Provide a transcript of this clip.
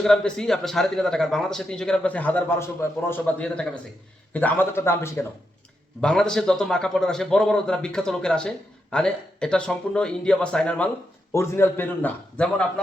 গ্রাম বেশি আপনার 3500 টাকা, বাংলাদেশে 300 গ্রাম বেশি 1000, 1200, 1500 বা 2000 টাকা বেশি। কিন্তু আমাদেরটা দাম বেশি কেন? বাংলাদেশে যত মাকা পাউডার আসে, বড় বড় যারা বিখ্যাত লোকের আসে, আনে, এটা সম্পূর্ণ ইন্ডিয়া বা চায়নার মাল, অরিজিনাল পেরুর না। যেমন আপনার।